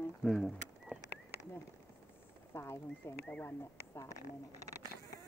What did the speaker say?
เนี่ย สายของแสงตะวันน่ะสาดมาน่ะ